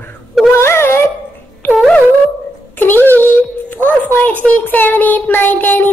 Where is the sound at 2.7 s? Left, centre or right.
Left.